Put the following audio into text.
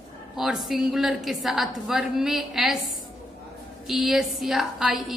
और सिंगुलर के साथ वर्ब में एस, ES या IE।